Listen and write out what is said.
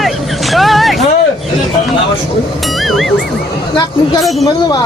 এক মুখ করে।